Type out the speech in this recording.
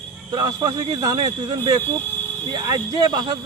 তোর আশপাশে কি জানে তুই যেন বেকুব? তুই আজ যে বাসার।